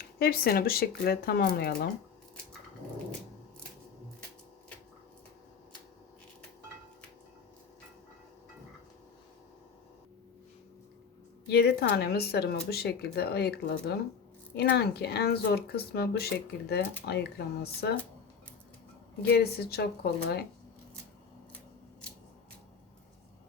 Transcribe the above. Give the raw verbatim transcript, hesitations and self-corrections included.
Hepsini bu şekilde tamamlayalım. yedi tane mısırımı bu şekilde ayıkladım. İnan ki en zor kısmı bu şekilde ayıklaması. Gerisi çok kolay.